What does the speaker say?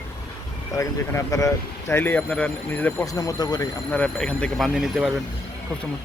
তারা কিন্তু এখানে আপনারা চাইলেই আপনারা নিজেদের পছন্দ মতো করে আপনারা এখান থেকে বানিয়ে নিতে পারবেন। খুব চমৎকার।